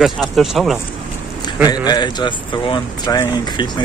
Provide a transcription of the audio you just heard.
Because after sauna. I just want training fitness.